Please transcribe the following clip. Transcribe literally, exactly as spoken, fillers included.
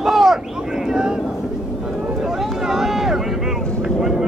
Four.